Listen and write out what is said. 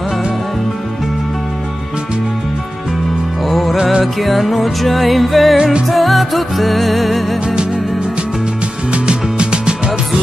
Ora che hanno già inventato te.